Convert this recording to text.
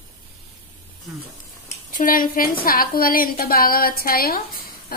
చూడండి ఫ్రెండ్స్, ఆకు వల్ల ఎంత బాగా వచ్చాయో.